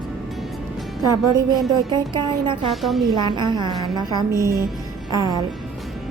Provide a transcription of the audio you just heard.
ค่ะบริเวณโดยใกล้ๆนะคะ ก็มีร้านอาหารนะคะมี